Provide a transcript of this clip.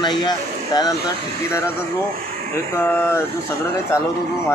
नाही आहे. त्यानंतर ठेकेदाराचा जो एक जो सगळं काही चालवतो जो.